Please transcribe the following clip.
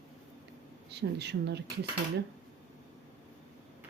Şimdi şunları keselim.